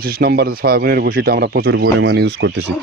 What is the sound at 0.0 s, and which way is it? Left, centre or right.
Speech, right.